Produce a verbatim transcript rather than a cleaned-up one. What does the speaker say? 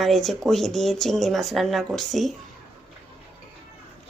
আর এই যে কহি দিয়ে চিংড়ি মাছ রান্না করছি।